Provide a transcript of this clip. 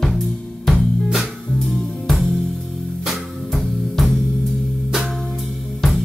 (no speech)